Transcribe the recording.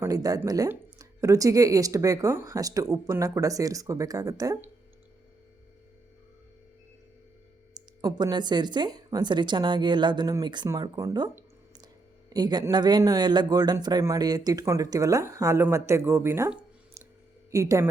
ಕೊಂಡಿದ್ದಾದಮೇಲೆ ರುಚಿಗೆ ಎಷ್ಟು ಬೇಕೋ ಅಷ್ಟು ಉಪ್ಪನ್ನು ಕೂಡ ಸೇರಿಸ್ಕೋಬೇಕಾಗತ್ತೆ. ಉಪ್ಪನ್ನು ಸೇರಿಸಿ ಒಂದ್ಸರಿ ಚೆನ್ನಾಗಿ ಎಲ್ಲದನ್ನು ಮಿಕ್ಸ್ ಮಾಡಿಕೊಂಡು, ಈಗ ನಾವೇನು ಎಲ್ಲ ಗೋಲ್ಡನ್ ಫ್ರೈ ಮಾಡಿ ಎತ್ತಿಟ್ಕೊಂಡಿರ್ತೀವಲ್ಲ ಆಲೂ ಮತ್ತು ಗೋಬಿನ, ಈ ಟೈಮಲ್ಲಿ.